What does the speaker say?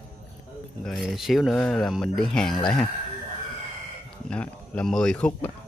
Rồi xíu nữa là mình đi hàng lại ha. Đó là 10 khúc.